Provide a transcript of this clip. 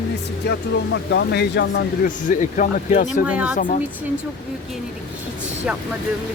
Nesil tiyatro olmak daha mı heyecanlandırıyor sizi ekranla Benim hayatım kıyasladığınız zaman? için çok büyük yenilik. Hiç yapmadığım bir